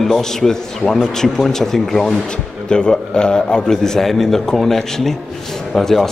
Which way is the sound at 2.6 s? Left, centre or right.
Centre.